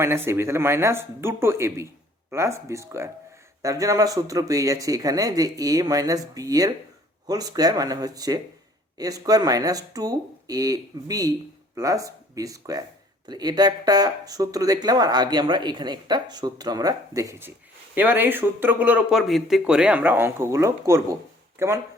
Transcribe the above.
Minus AB, তাহলে minus দুটো AB plus B square. তার জন্য আমরা সূত্র পেয়ে যাচ্ছি এখানে যে এ মাইনাস বি এর হোল স্কোয়ার মানে হচ্ছে a square minus two a b plus b square। তাহলে এটা একটা সূত্র দেখলাম, আর আগে আমরা এখানে একটা সূত্র আমরা দেখেছি। এবার এই সূত্রগুলোর উপর ভিত্তি করে আমরা অঙ্কগুলো করব। কেমন?